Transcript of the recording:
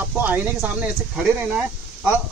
आपको आईने के सामने ऐसे खड़े रहना है।